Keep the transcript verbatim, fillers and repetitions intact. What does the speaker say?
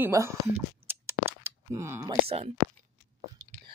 My son.